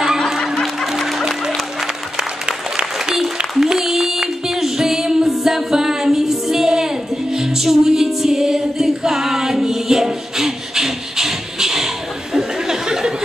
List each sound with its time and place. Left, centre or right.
0.9 s music: centre
2.4 s applause: centre
7.3 s music: centre
12.4 s a sound: centre